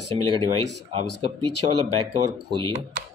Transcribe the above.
ऐसे मिलेगा डिवाइस। आप इसका पीछे वाला बैक कवर खोलिए।